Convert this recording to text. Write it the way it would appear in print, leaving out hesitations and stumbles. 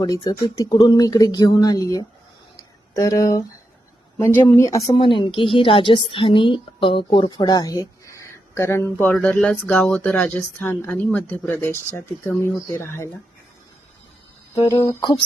कोरफडीचं, ते तिकडून मी इकडे घेऊन आली आहे. तर म्हणजे मी असं म्हणेन की ही राजस्थानी कोरफड आहे, कारण बॉर्डरलाच गाव होतं राजस्थान आणि मध्य प्रदेशच्या, तिथं मी होते राहायला. तर खूप.